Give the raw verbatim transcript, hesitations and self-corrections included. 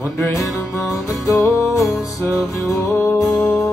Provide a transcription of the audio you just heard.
Wandering among the ghosts of New Orleans.